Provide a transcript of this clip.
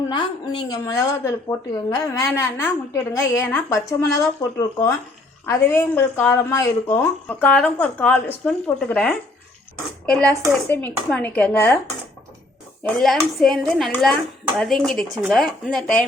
நீங்கள் மிளகாத்தூள் போட்டுக்கோங்க, வேணான்னா விட்டுடுங்க. ஏன்னா பச்சை மிளகா போட்டிருக்கோம், அதுவே உங்களுக்கு காரமாக இருக்கும். காரம் ஒரு 1/4 ஸ்பூன் போட்டுக்கிறேன். எல்லாம் சேர்த்து மிக்ஸ் பண்ணிக்கோங்க. எல்லாம் சேர்ந்து நல்லா வதங்கிடுச்சுங்க. இந்த டைம்.